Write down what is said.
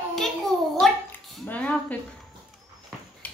Kijk hoe rot. Bijna kijk.